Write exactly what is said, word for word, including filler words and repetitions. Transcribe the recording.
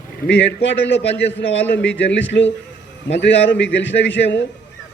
మీ head క్వార్టర్లో పనిచేస్తున్న వాళ్ళు, మీ జర్నలిస్టులు, మంత్రి గారు, మీకు తెలిసిన విషయము.